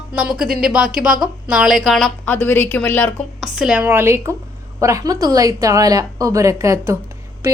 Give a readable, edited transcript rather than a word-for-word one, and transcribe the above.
നമുക്കിതിന്റെ ബാക്കി ഭാഗം നാളെ കാണാം. അതുവരേക്കും എല്ലാവർക്കും അസ്സലാമു അലൈക്കും വറഹ്മത്തുള്ളാഹി തആല വബറകാതുഹു.